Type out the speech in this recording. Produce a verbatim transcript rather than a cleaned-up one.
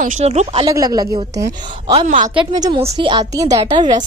Functional group अलग अलग लगे होते हैं। और मार्केट में जो मोस्टली आती हैं that are.